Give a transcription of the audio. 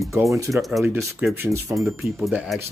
Go into the early descriptions from the people that actually